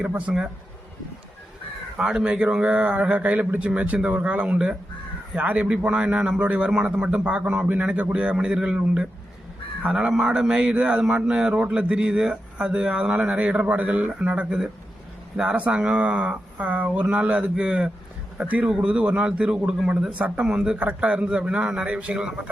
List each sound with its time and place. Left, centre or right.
0.1 s a man's voice: right
2.0 s a man's voice: centre
18.6 s a man's voice: centre